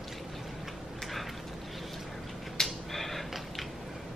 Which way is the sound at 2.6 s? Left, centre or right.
Centre.